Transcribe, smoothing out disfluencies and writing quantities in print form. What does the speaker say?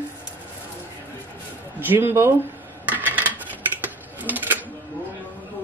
Jumbo.